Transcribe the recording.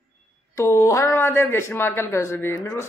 तो हर महादेव, जय श्री महाकाल, सभी मेरे को।